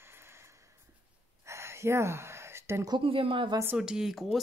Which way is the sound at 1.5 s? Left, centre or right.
Right.